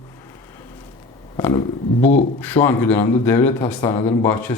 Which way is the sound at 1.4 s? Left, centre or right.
Centre.